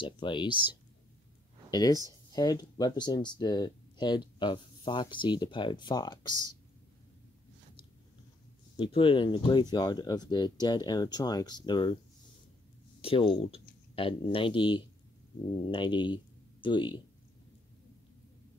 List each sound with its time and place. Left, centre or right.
0.0 s speech: centre
1.7 s speech: centre
8.7 s speech: left
13.0 s speech: left